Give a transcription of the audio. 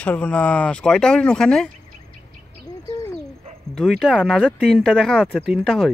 সর্বনাশ, কয়টা হরিণ ওখানে? দুইটা না যে তিনটা দেখা যাচ্ছে, তিনটা হরিণ।